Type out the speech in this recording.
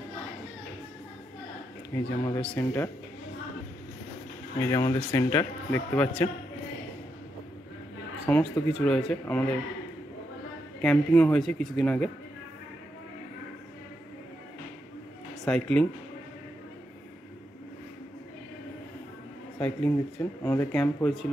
এই যে আমাদের সেন্টার, এই যে আমাদের সেন্টার দেখতে পাচ্ছেন, সমস্ত কিছু রয়েছে। আমাদের ক্যাম্পিংও হয়েছে কিছুদিন আগে, সাইক্লিং দেখছেন, আমাদের ক্যাম্প হয়েছিল।